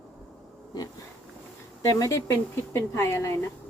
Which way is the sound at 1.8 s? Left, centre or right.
Left.